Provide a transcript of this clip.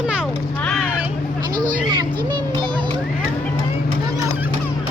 माऊ. आणि ही माझी मम्मी.